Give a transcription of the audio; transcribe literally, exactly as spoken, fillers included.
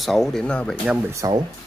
sáu đến bảy mươi lăm, bảy mươi sáu.